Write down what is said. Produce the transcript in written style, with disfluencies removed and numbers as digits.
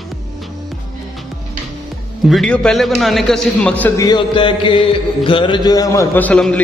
Video पहले बनाने का सिर्फ मकसद ये होता है कि घर जो है हमारे पास अल्हम्दुलिल्लाह।